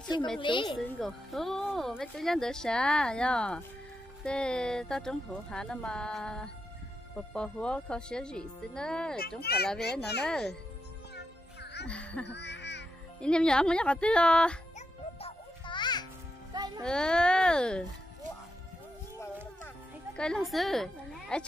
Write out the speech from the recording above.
Chứ mấy chú xứng rồi ô mấy chú nhân được sao nhở thế tao trong hồ hả nó mà bỏ bỏ hoa khó sẽ gì xí nữa trong phải là về nó nữa anh em nhỏ không nhớ có tư à ừ cái lòng sư.